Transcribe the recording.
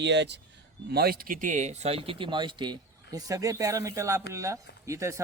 pH, moist किती आहे, soil किती मॉइस्ट आहे, हे सगळे पॅरामीटर आपल्याला इथं.